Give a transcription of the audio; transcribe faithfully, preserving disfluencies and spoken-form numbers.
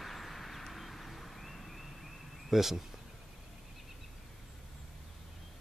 Listen.